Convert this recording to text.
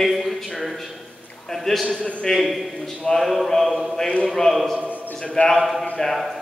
Faith of the church, and this is the faith in which Layla Rose is about to be baptized.